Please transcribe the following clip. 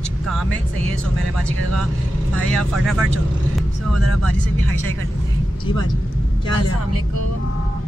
काम है, सही है। सो मैंने बाजी का कहा भाई आप फटाफट चलो। सो ज़रा बाजी से भी हाई शाई कर लेते हैं। जी बाजी क्या हाल है? अस्सलाम वालेकुम।